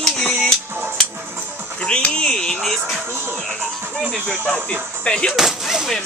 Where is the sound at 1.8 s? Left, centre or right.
Left.